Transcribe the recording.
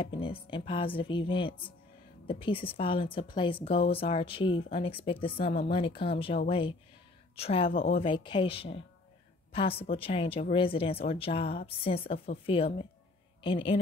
Happiness and positive events. The pieces fall into place, goals are achieved, unexpected sum of money comes your way, travel or vacation, possible change of residence or job, sense of fulfillment. And